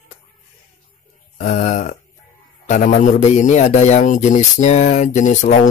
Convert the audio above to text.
Tanaman murbei ini ada yang jenisnya jenis long